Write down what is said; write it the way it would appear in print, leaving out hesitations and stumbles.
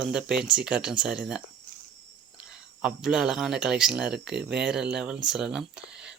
வந்த fancy cotton sorry தான். அவ்வளோ அழகான கலெக்ஷனாக இருக்குது. வேறு லெவல்னு சொல்லலாம்.